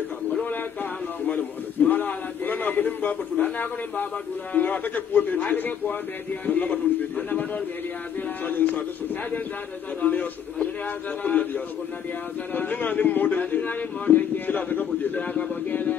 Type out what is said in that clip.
Ka a loŋ. Wo luŋo le i ka a loŋ. Jumaa le mu Ala ti. Jumaa le Ala ti. Wo le naa ko niŋ m be a batu la. Wo le naa ko niŋ m be a batu la. Ŋa ate ke kuwo bee ti. Ŋa ate ke kuwo bee ti. Ŋa n na batoolu bee diyaa. Ŋa n na batoolu bee diyaa. I si a je n si ate soto. I si a je n si ate soto. Ŋa duniyaa soto. Ŋa duniyaa soto. Ŋa kunnadiyaa soto. Ŋa kunnadiyaa soto. Bari niŋ ŋa a niŋ moo deŋ jee. Niŋ ŋa a niŋ moo deŋ jee. Silaŋ ate ka bo jee le. Silaŋ a ka bo jee le.